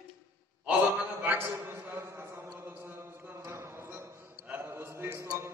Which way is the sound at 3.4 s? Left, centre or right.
Right.